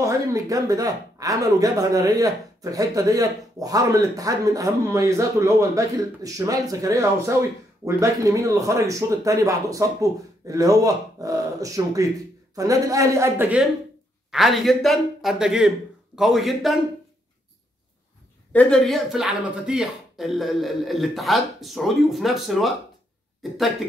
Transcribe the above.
هاني من الجنب ده عملوا جبهة نارية في الحتة ديت، وحرم الاتحاد من اهم مميزاته اللي هو الباك الشمال زكريا هوساوي، والباك اليمين اللي خرج الشوط الثاني بعد اصابته اللي هو الشنقيطي. فالنادي الأهلي ادى game عالي جدا، ادى game قوي جدا، قدر يقفل على مفاتيح الاتحاد السعودي، وفي نفس الوقت التكتيك.